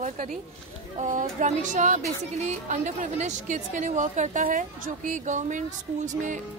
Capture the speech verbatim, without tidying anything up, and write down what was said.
करी। ग्रामीक्षा basically under privilege kids के लिए वर्क करता है, जो कि गवर्नमेंट स्कूल्स में।